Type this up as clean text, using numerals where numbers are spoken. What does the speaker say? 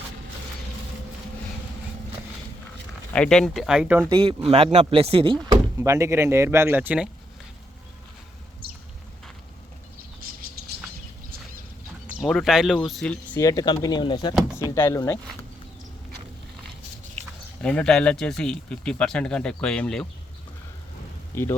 i10 i20 Magna plus ఇది. బండికి రెండు ఎయిర్ బ్యాగులు వచ్చినాయి. మూడు టైర్లు సియట్ కంపెనీ ఉన్నాయి సార్, సీల్ టైర్లు ఉన్నాయి. రెండు టైర్లు వచ్చేసి 50% కంటే ఎక్కువ ఏం లేవు. ఈ డోర్.